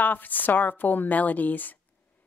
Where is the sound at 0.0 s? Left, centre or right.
Left.